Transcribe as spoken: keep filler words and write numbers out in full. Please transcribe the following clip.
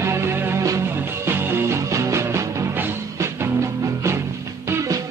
(no speech)